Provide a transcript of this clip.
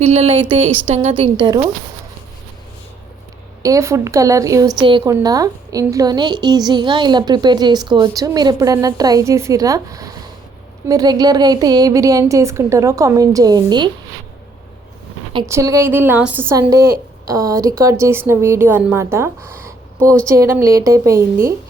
పిల్లలైతే ఇష్టంగా తింటారు. ఏ food colour use చేయకుండా ఇంట్లోనే ఈజీగా ఇలా ప్రిపేర్ చేసుకోవచ్చు. మీరు ఎప్పుడన్నా ట్రై చేసిర్రా? మీరు రెగ్యులర్గా అయితే ఏ బిర్యానీ చేసుకుంటారో కామెంట్ చేయండి. యాక్చువల్గా ఇది last Sunday record చేసిన వీడియో అనమాట. పోస్ట్ చేయడం లేట్ అయిపోయింది.